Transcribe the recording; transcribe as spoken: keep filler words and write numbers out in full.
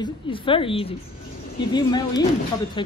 It's very easy. If you mail in, probably take.